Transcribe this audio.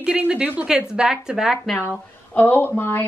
Getting the duplicates back to back now. Oh my